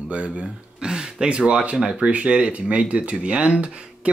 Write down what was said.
Baby. Thanks for watching. I appreciate it. If you made it to the end, give